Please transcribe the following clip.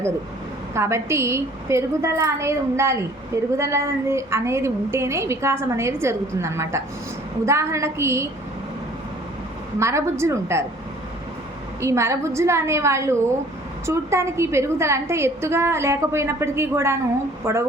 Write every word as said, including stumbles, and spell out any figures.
కాబట్టి పెరుగుదల అనేది ఉండాలి. పెరుగుదల అనేది అనేది ఉంటేనే వికాసం అనేది జరుగుతుందన్నమాట. ఉదాహరణకి మరబుజ్జులు ఉంటారు. ఈ మరబుజ్జులు అనేవాళ్ళు చూడటానికి పెరుగుదల అంటే ఎత్తుగా లేకపోయినప్పటికీ కూడాను పొడవు.